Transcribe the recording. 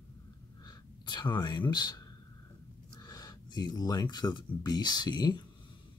times the length of BC.